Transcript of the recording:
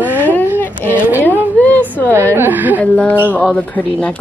And we have this one. I love all the pretty necklaces.